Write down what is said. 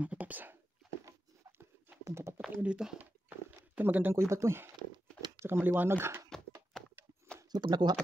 Mga kapaps. Punta pa tayo dito. Ito magandang kuweba to eh. Saka maliwanag. So pag nakuha pa